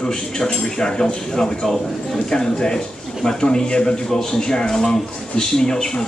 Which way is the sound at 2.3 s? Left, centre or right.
Centre.